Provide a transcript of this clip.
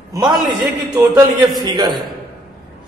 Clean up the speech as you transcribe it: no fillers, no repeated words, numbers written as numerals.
मान लीजिए कि टोटल ये फिगर है।